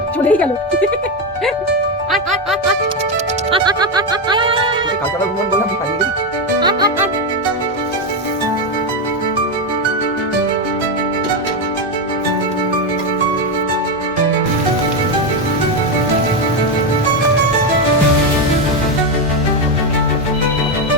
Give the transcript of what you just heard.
চলেই গেল। আয়, আয়, আয়, আয়। আয়, আয়, আয়, আয়, আয়, কালচারাল ভ্রমণ বললাম, তুই পালিয়ে গেলি। আয়, আয়, আয়।